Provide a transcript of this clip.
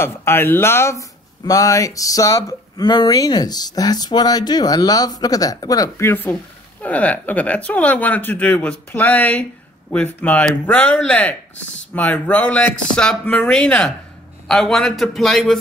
I love my Submariners. That's what I do. I love, look at that. What a beautiful, look at that. Look at that. That's all I wanted to do was play with my Rolex Submariner. I wanted to play with